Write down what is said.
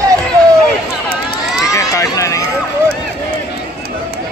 ठीक है, काटना नहीं।